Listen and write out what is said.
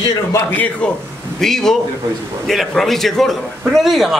Más viejo vivo de la provincia de Córdoba. Pero no diga más.